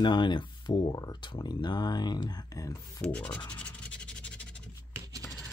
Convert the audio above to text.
9 and 4. 29 and 4.